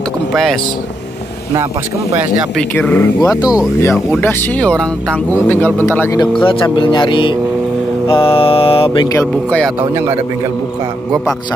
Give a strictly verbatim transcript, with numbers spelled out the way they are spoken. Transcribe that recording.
Tuh kempes. Nah pas kempes ya pikir gua tuh ya udah sih orang tanggung tinggal bentar lagi deket sambil nyari uh, bengkel buka ya, taunya nggak ada bengkel buka. Gua paksa.